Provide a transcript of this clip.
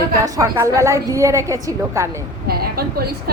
এটা সকালবেলায় দিয়ে রেখেছিল কানে। হ্যাঁ, এখন পরিষ্কার।